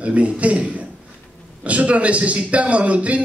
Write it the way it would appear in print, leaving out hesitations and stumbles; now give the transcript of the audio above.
Al ministerio. Nosotros necesitamos nutrir.